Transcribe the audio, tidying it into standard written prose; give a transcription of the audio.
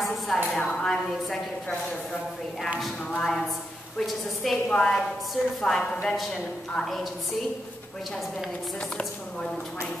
Seidel. I'm the Executive Director of Drug Free Action Alliance, which is a statewide certified prevention agency, which has been in existence for more than 20.